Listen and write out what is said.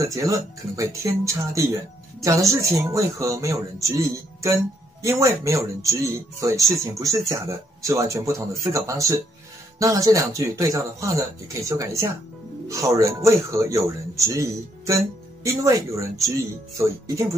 的结论可能会天差地远。假的事情为何没有人质疑？跟因为没有人质疑，所以事情不是假的，是完全不同的思考方式。那这两句对照的话呢，也可以修改一下。好人为何有人质疑？跟因为有人质疑，所以一定不。